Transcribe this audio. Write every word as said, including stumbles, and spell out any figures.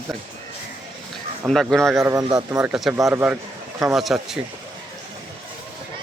আমরা গুনাহগার বান্দা, তোমার কাছে বারবার ক্ষমা চাচ্ছি।